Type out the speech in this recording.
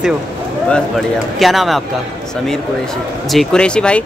हो? बस बढ़िया। क्या नाम है आपका? समीर कुरैशी। जी कुरैशी भाई।